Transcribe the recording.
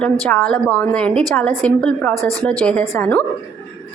చాలా బాగున్నాయండి. చాలా సింపుల్ ప్రాసెస్లో చేసేసాను.